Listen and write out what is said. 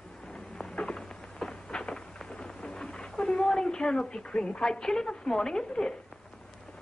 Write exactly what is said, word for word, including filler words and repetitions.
Good morning, Colonel Pickering. Quite chilly this morning, isn't it?